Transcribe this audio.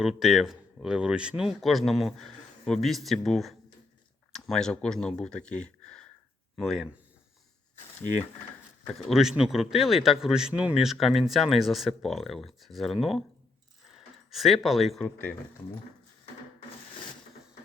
Крутили вручну, в кожному в обійсті був, майже в кожному був такий млин. І так вручну крутили, і так вручну між камінцями і засипали. Ось зерно. Сипали і крутили. Тому.